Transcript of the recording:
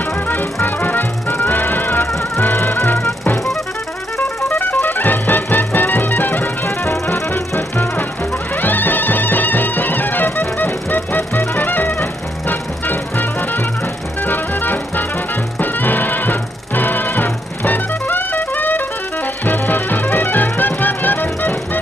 (no speech)